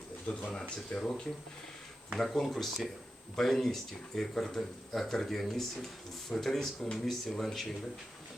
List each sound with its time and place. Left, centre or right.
0.5 s speech: left; by 7.7 s centre